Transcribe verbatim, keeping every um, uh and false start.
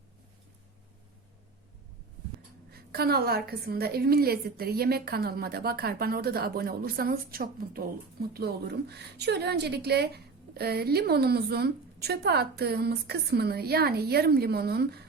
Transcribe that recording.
Kanallar kısmında Evimin Lezzetleri yemek kanalıma da bakar. Bana orada da abone olursanız çok mutlu, mutlu olurum. Şöyle öncelikle e, limonumuzun çöpe attığımız kısmını, yani yarım limonun